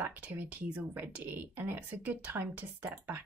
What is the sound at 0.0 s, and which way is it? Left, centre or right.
A woman's voice, right.